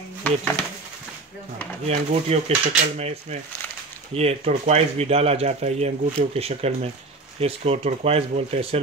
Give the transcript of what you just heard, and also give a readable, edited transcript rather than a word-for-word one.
ये ठीक, हाँ, ये अंगूठियों के शक्ल में, इसमें ये टर्कवाइज भी डाला जाता है। ये अंगूठियों के शक्ल में, इसको टर्कवाइज बोलते हैं।